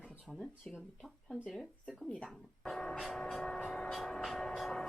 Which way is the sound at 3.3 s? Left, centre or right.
Centre.